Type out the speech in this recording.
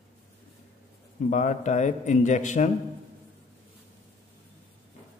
Bar type injection.